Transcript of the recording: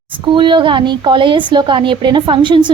స్కూల్లో కానీ కాలేజెస్లో కానీ ఎప్పుడైనా ఫంక్షన్స్.